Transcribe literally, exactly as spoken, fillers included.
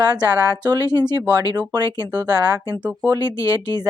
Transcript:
যারা চল্লিশ ইঞ্চি বডির উপরে কিন্তু তারা কিন্তু কলি দিয়ে ডিজাইন।